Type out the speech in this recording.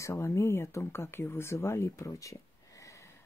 Саломеи, о том, как ее вызывали и прочее.